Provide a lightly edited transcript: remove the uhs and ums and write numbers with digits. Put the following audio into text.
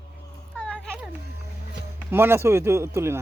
মনে ছবি তুলি না।